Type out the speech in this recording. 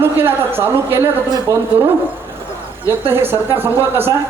केले, आता चालू केले तर तुम्ही बंद करू. एक तर हे सरकार सांगू कसं आहे.